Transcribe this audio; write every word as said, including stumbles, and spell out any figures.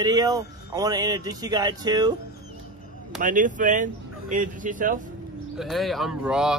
Video, I want to introduce you guys to my new friend. Introduce yourself. Hey, I'm Rock.